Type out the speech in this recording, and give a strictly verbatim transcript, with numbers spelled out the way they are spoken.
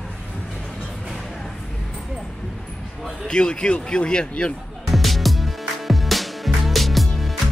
Queue, queue, queue here, yun.